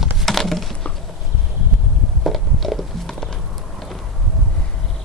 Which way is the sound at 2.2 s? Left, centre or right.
Centre.